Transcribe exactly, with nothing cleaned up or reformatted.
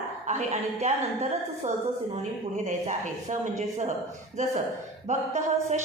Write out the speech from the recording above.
आहे आणि त्यानंतरच सचं सिनोनिम पुढे द्यायचं आहे. स म्हणजे सह. जसं भक्तः स.